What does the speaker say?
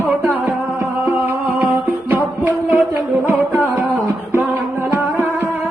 అవుతారా, మబ్బుల్లో చంద్రులవుతారా మా అన్నలారా.